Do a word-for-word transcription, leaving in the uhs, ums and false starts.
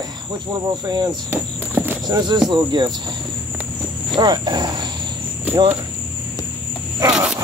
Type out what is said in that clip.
Which one of our fans sent us this little gift? All right. You know what?